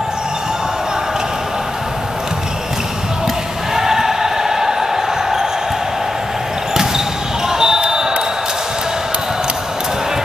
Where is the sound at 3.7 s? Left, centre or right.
Centre.